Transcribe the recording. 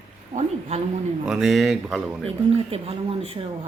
অনেক ভালো মনের মানুষ। অনেক ভালো মনে এই দুনিয়াতে ভালো মানুষের অভাব।